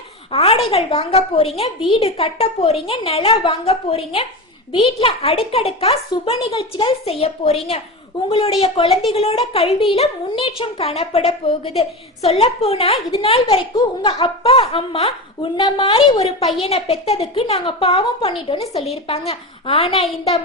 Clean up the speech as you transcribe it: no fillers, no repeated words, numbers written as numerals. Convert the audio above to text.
ஆடைகள் வாங்க போறீங்க, வீடு கட்ட போறீங்க, நிலம் வாங்க போறீங்க, வீட்டுல அடுக்கடுக்கா சுப நிகழ்ச்சிகள் செய்ய போறீங்க. உங்களுடைய குழந்தைகளோட கல்வியில முன்னேற்றம் காணப்பட போகுது. சொல்ல போனா இது நாள் வரைக்கும் உங்க அப்பா அம்மா உன்ன மாதிரி ஒரு பையனை பெத்ததுக்கு நாங்க பாவம் பண்ணிட்டோம்னு சொல்லியிருப்பாங்க. ஆனா இந்த